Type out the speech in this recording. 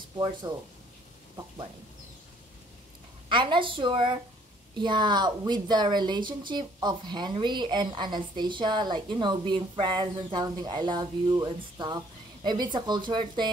Sports, so Fuck Bunny. I'm not sure, yeah, with the relationship of Henry and Anastasia, like, you know, being friends and telling I love you and stuff. Maybe it's a culture thing.